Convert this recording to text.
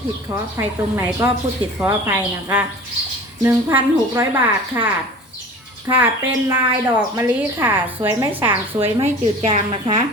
ผิดขออภัยตรงไหนก็พูดผิดขออภัยนะคะ1,600 บาทค่ะ ค่ะเป็นลายดอกมะลิค่ะ สวยไม่ส่างสวยไม่จืดจางนะคะ